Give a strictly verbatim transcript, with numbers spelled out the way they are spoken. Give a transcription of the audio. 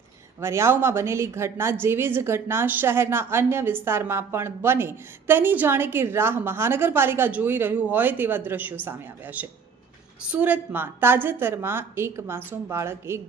વરિયાવમાં બનેલી ઘટના જેવી જ ઘટના શહેરના અન્ય વિસ્તારમાં પણ બને તેની જાણે કે રાહ મહાનગરપાલિકા જોઈ રહ્યું હોય તેવા દ્રશ્યો સામે આવ્યા છે. સુરતમાં તાજેતરમાં એક માસૂમ બાળકે.